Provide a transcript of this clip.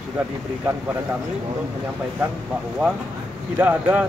Sudah diberikan kepada kami untuk menyampaikan bahwa tidak ada.